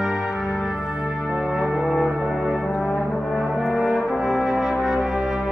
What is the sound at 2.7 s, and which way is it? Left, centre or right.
Brass instrument, left.